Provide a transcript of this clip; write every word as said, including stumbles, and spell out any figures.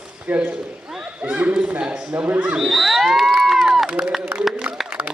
Schedule is Lucas Max number two. Australia three.